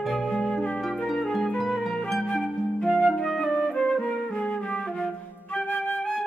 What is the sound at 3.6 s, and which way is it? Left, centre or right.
Music, centre.